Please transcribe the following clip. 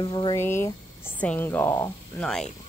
Every single night.